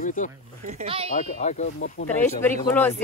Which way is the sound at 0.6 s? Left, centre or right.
Right.